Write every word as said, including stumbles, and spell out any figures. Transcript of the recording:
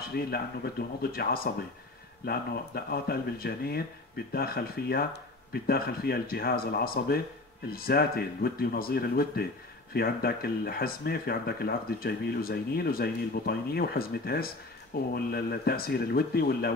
وعشرين؟ لأنه بده نضج عصبي، لأنه دقات قلب الجنين بيتداخل فيها بيتداخل فيها الجهاز العصبي الذاتي، الودي ونظير الودي. في عندك الحزمة، في عندك العقد الجيبي الاذيني، الاذيني البطيني، وحزمه هس، والتاثير الودي ولا.